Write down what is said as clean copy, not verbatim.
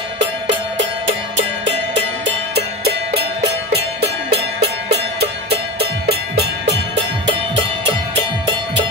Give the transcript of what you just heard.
(no speech)